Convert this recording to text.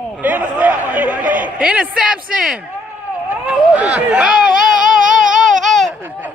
Interception. Oh, oh, oh, oh, oh, oh.